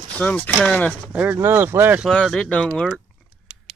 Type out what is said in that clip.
Some kind of, there's another flashlight, it don't work.